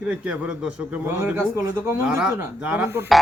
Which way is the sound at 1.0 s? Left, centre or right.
Right.